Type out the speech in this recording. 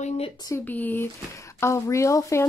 Going to be a real